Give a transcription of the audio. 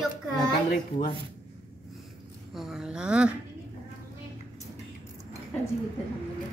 8 ribuan. Alah.